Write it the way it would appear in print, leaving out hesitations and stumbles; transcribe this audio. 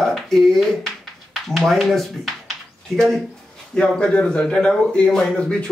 A minus B, ठीक है जी। ये आपका जो रिजल्टेंट है वो A minus B.